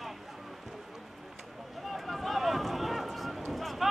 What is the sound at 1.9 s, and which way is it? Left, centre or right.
Run, centre.